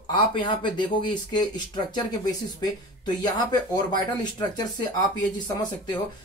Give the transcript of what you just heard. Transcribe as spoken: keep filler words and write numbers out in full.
आप यहाँ पे देखोगे इसके स्ट्रक्चर के बेसिस पे, तो यहाँ पे ऑर्बिटल स्ट्रक्चर से आप ये चीज समझ सकते हो।